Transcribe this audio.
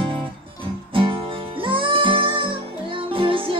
Lord have mercy.